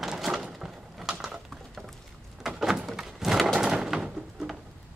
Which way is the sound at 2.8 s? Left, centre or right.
Centre.